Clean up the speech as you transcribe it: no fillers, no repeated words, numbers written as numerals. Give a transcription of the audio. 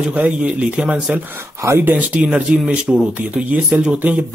जो है ये lithium ion cell high density energy इनमें स्टोर होती है। तो ये सेल जो होते हैं ये